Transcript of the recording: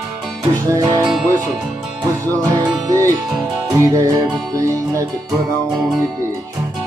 Fish and whistle, whistle and fish, eat everything that they put on your dish.